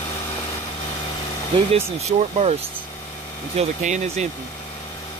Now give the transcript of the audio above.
Do this in short bursts until the can is empty.